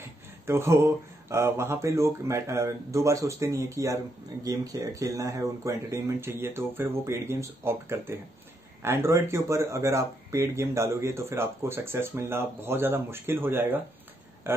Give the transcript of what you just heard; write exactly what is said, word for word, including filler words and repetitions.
तो वहाँ पे लोग दो बार सोचते नहीं है कि यार गेम खे, खेलना है, उनको एंटरटेनमेंट चाहिए, तो फिर वो paid games opt करते हैं। एंड्रॉयड के ऊपर अगर आप पेड गेम डालोगे तो फिर आपको सक्सेस मिलना बहुत ज़्यादा मुश्किल हो जाएगा।